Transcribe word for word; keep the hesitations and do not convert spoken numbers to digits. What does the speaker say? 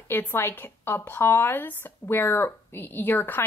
It's like a pause where you're kind